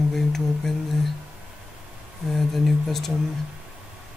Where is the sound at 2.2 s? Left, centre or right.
Centre.